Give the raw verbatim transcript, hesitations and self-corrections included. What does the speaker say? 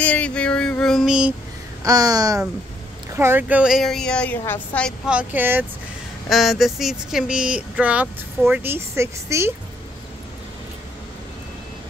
Very, very roomy um, cargo area. You have side pockets. Uh, the seats can be dropped forty sixty.